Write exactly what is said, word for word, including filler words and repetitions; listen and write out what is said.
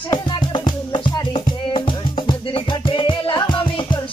নাগর ঝুলো শাড়িতে, নদীর ঘাটে এলাম আমি।